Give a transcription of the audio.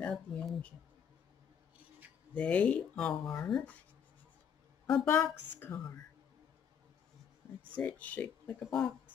Without the engine. They are a box car. That's it, shaped like a box.